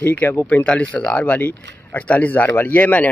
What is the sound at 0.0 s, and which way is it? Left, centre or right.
Speech, left.